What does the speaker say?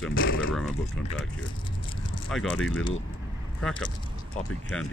Whatever I'm about to unpack here. I got a little Crack Up popping candy.